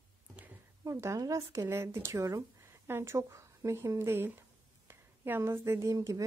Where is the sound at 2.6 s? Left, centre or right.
Right.